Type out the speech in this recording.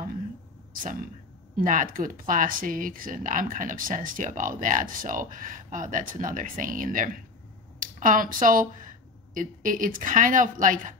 some not good plastics, and I'm kind of sensitive about that. So that's another thing in there. So it's kind of like